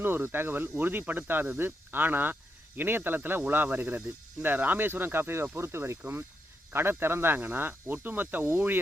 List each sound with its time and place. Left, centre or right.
0.0 s speech: right